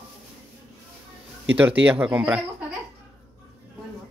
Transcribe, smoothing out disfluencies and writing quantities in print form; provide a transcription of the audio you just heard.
Y tortillas fue a comprar. ¿Le gusta de esto?